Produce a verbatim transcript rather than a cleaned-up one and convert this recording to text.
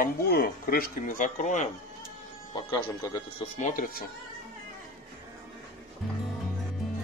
Трамбую, крышками закроем, покажем, как это все смотрится.